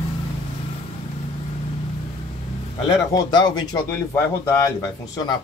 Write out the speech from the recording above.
Galera, rodar o ventilador, ele vai rodar, ele vai funcionar.